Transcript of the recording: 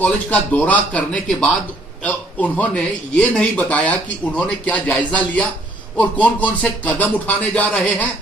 College का दौरा करने के बाद उन्होंने ये नहीं बताया कि उन्होंने क्या जायजा लिया और कौन कौन से कदम उठाने जा रहे हैं।